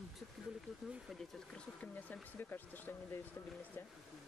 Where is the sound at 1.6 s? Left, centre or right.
Centre.